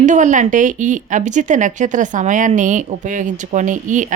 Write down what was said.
ఎందువల్ల అంటే ఈ అభిజిత్ నక్షత్ర సమయాన్ని ఉపయోగించుకొని ఈ